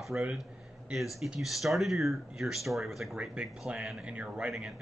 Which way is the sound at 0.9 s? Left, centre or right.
Centre.